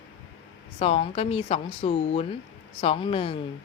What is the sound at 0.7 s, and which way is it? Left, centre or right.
A woman's voice, left.